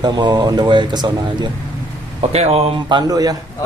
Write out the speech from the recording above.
Kita mau on the way ke sana aja. Oke, Om Pandu ya.